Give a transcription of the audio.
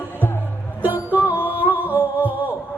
ก็โก้